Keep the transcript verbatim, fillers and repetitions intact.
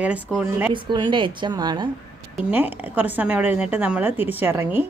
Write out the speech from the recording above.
സ്കൂളിലെ സ്കൂളിന്റെ H M ആണ്. പിന്നെ കുറച്ച് സമയം അവിടെ ഇരുന്നിട്ട് നമ്മൾ തിരിച്ചിറങ്ങി.